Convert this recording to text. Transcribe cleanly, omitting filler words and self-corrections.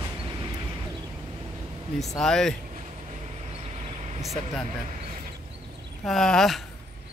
Ni sai. Ni sat dan dan.